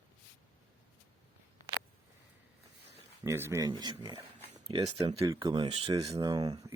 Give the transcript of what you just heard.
Nie zmienisz mnie. Jestem tylko mężczyzną.